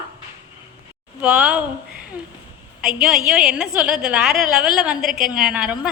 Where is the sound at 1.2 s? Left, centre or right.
Centre.